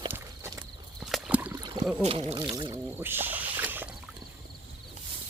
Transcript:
โอ้โอ้โอ้โอ้โอ้